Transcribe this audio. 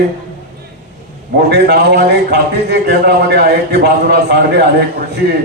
मोठे नाववाले खाती जे केंद्रामध्ये आहेत ती बाजूला सारले आणि कृषी.